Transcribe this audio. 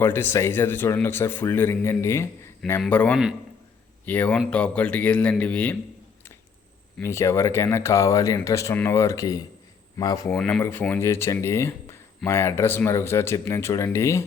Quality size అది చూడండి ఒకసారి, ఫుల్ రింగ్ అండి. Number 1 A1 top quality గేదెలు అండి ఇవి. మీకు ఎవరికైనా కావాలి, ఇంట్రెస్ట్ ఉన్నవారికి మా ఫోన్ నెంబర్కి ఫోన్ చేయొచ్చండి. మా అడ్రస్ మరొకసారి చెప్తున్నాను చూడండి.